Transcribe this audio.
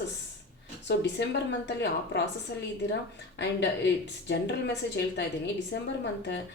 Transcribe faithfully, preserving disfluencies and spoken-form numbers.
So December ಮಂತಲ್ಲಿ ಆ ಪ್ರಾಸೆಸ್ಸಲ್ಲಿ ಇದ್ದೀರಾ. And it's general message ಹೇಳ್ತಾ ಇದ್ದೀನಿ. December month.